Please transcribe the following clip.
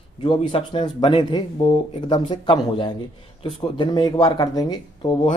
जो अभी सब्सटेंस बने थे वो एकदम से कम हो जाएंगे। तो इसको दिन में एक बार कर देंगे तो वो है।